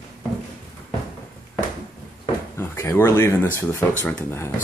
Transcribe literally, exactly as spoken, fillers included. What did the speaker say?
Okay, we're leaving this for the folks renting the house.